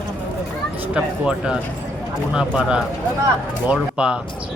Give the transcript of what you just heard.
Staff quarter, Konapara, Barpa.